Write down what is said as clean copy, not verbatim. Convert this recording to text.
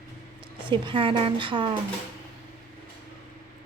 15 ด้านข้าง